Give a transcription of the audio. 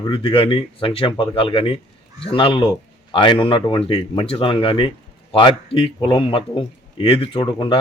అభివృద్ధి కానీ, సంక్షేమ పథకాలు కానీ, జనాల్లో ఆయన ఉన్నటువంటి మంచితనం కానీ, పార్టీ, కులం, మతం ఏది చూడకుండా.